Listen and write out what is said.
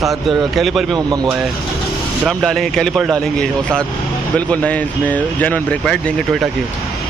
साथ कैलिपर भी मंगवाया है, ड्रम डालेंगे, कैलिपर डालेंगे और साथ बिल्कुल नए इसमें genuine brake pad देंगे टोयोटा के।